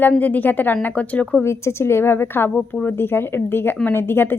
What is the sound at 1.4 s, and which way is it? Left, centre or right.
A woman's voice, left.